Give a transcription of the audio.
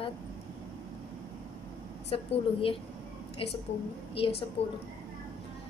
10 ya. 10. Iya, 10.